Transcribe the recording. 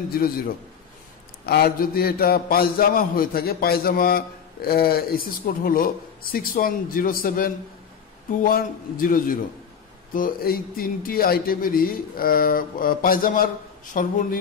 00। আর যদি এটা পায়জামা হয়ে থাকে, পায়জামা এসএস কোড হলো 61072100। তো এই তিনটি আইটেমেরই পায়জামার সর্বনিম্ন।